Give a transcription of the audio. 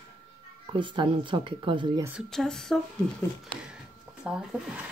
Questa non so che cosa gli è successo. Scusate.